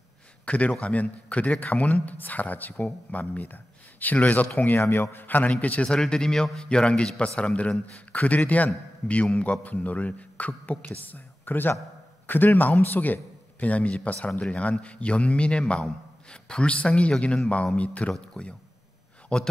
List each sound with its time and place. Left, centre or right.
0.5 s a man's voice: left
5.9 s a man's voice: centre